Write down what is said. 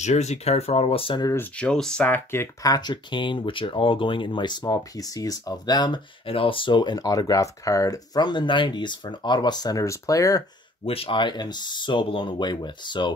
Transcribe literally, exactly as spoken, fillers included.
Jersey card for Ottawa Senators, Joe Sakic, Patrick Kane, which are all going in my small P Cs of them, and also an autograph card from the nineties for an Ottawa Senators player, which I am so blown away with. So